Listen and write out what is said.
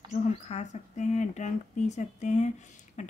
जो हम खा सकते हैं, ड्रंक पी सकते हैं।